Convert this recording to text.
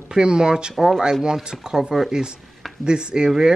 Pretty much all I want to cover is this area.